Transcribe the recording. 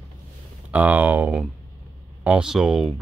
I'll also